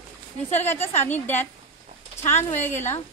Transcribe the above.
निसर्गाच्या सानिध्यात छान वेळ गेला.